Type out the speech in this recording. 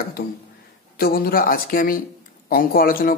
স্বাগতম। তো বন্ধুরা, আজকে আমি অঙ্ক আলোচনা।